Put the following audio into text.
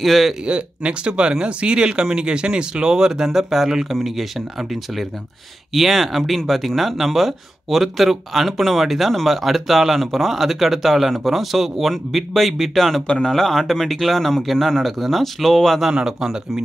Next பாருங்கள், serial communication is slower than the parallel communication அப்படின்னு சொல்லியிருக்காங்க. ஏன் அப்படின்னு பார்த்தீங்கன்னா, நம்ம ஒருத்தர் அனுப்பின வாட்டி தான் நம்ம அடுத்த ஆள் அனுப்புகிறோம், அதுக்கு அடுத்த ஆள் அனுப்புகிறோம். So one bit by பிட்டாக அனுப்புறதுனால ஆட்டோமேட்டிக்கலாக நமக்கு என்ன நடக்குதுன்னா ஸ்லோவாக தான் நடக்கும் அந்த.